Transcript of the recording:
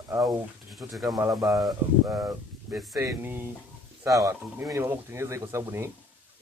Au kitu chochote kama labda beseni, sawa tu. Mimi nimeamua kutengeneza hii kwa sababu ni